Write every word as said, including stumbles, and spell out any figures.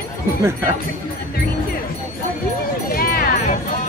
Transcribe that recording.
Now principal at thirty-two. Oh, really? Yeah.